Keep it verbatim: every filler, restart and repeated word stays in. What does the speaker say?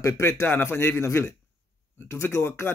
Anapepeta, anafanya hivi na vile. Tufike wakati.